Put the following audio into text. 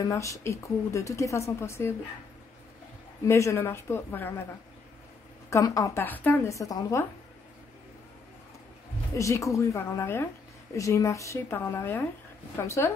Marche et cours de toutes les façons possibles, mais je ne marche pas vers en avant. Comme en partant de cet endroit, j'ai couru vers en arrière, j'ai marché par en arrière, comme ça.